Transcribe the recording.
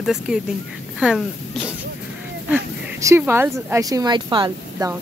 The skating. She falls. She might fall down.